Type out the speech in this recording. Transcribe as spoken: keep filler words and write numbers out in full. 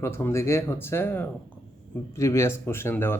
প্রথম দিকে হচ্ছে প্রিভিয়াস কোশ্চেন দেওয়া।